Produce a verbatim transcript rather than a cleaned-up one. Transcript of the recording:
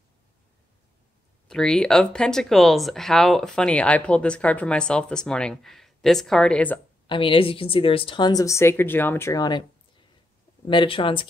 Three of Pentacles. How funny. I pulled this card for myself this morning. This card is, I mean, as you can see, there's tons of sacred geometry on it. Metatron's